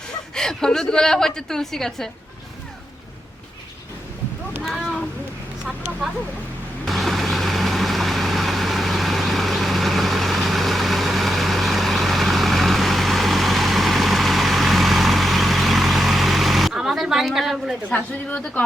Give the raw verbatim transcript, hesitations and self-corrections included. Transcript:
হলুদ গোলাপ হচ্ছে তুলসী গাছে। আমাদের বাড়ি কাঁঠালগুলো শাশুড়ি বউ তো।